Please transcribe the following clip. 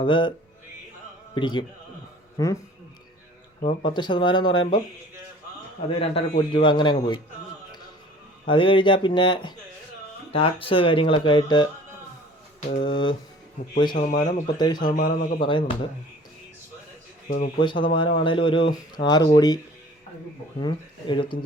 അത് പിടിക്കും. അപ്പോൾ 10% എന്ന് പറയുമ്പം അത് 2.5 കോടി രൂപ അങ്ങനെ അങ്ങ് പോയി. അത് കഴിഞ്ഞാൽ പിന്നെ ടാക്സ് കാര്യങ്ങളൊക്കെ ആയിട്ട് 30%, 37% എന്നൊക്കെ പറയുന്നുണ്ട്. ഇപ്പോൾ 30% ആണെങ്കിലും ഒരു 6 കോടി 75.